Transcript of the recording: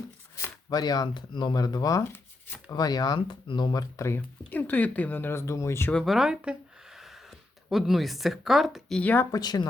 Варіант номер 2, варіант номер 3. Інтуїтивно, не роздумуючи, вибирайте одну із цих карт, і я починаю.